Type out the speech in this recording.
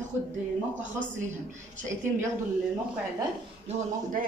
تاخد موقع خاص ليها، شقتين بياخدوا الموقع ده اللي هو الموقع ده.